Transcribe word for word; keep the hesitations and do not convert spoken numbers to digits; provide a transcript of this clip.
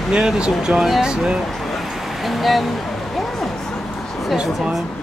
Yeah, there's all giants, yeah. Yeah. And um, yeah. So Musselheim.